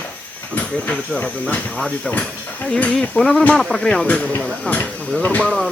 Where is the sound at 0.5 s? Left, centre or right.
Left.